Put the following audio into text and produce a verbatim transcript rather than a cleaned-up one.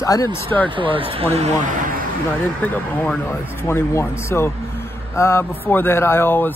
I didn't start till I was twenty-one. You know, I didn't pick up a horn till I was twenty-one. So uh, before that, I always